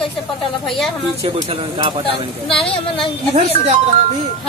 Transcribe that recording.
कैसे पता लगा भैया हम पीछे बैठल रहन, का पता बन के। नहीं, हम नहीं। इधर से जात रहे अभी।